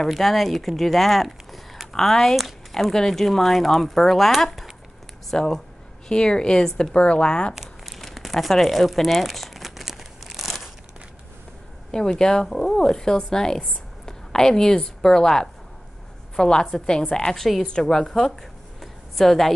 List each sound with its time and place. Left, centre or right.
0.0 s speech: centre
7.5 s crumpling: centre
11.9 s a woman's voice: centre